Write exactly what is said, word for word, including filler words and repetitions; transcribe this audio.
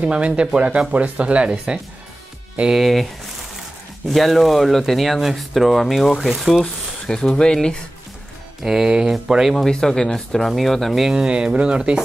Últimamente por acá, por estos lares, ¿eh? Eh, ya lo, lo tenía nuestro amigo Jesús, Jesús Vélez. Eh, por ahí hemos visto que nuestro amigo también eh, Bruno Ortiz.